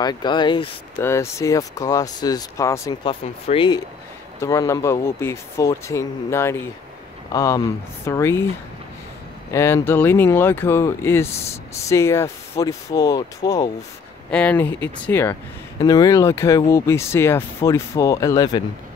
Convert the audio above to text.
Alright guys, the CF class is passing platform 3. The run number will be 1493, and the leading loco is CF4412, and it's here. And the rear loco will be CF4411.